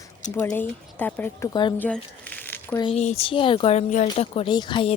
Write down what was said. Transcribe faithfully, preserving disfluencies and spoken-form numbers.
বলেই তারপর একটু গরম জল করে নিয়েছি, আর গরম জলটা করেই খাইয়ে।